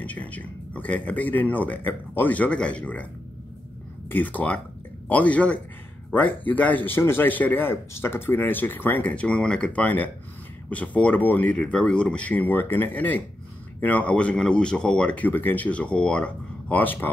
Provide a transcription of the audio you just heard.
Engine, okay? I bet you didn't know that. All these other guys knew that. Keith Clark, all these other, right? You guys, as soon as I said, yeah, I stuck a 396 crank in it. It's the only one I could find that was affordable and needed very little machine work in it. And hey, you know, I wasn't going to lose a whole lot of cubic inches, a whole lot of horsepower.